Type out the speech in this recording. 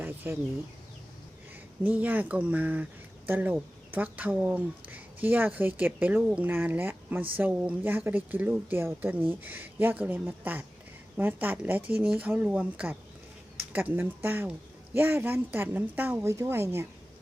ได้แค่นี้ นี่ย่าก็มาตลบฟักทอง ที่ย่าเคยเก็บไปลูกนานแล้วมันโทรมย่าก็ได้กินลูกเดียวต้นนี้ย่าก็เลยมาตัดและทีนี้เขารวมกับน้ำเต้าย่าดันตัดน้ำเต้าไว้ด้วยเนี่ย